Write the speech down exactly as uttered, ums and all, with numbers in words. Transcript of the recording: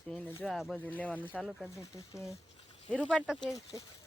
એને જો આ બધું લેવાનું ચાલુ કરી દીધું છે. હીરુપાટ તો કે છે.